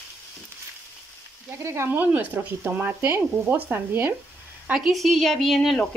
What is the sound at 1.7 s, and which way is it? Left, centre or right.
Speech, right.